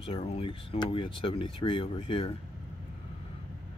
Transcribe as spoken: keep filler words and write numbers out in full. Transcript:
Our only, well, we had seventy-three over here.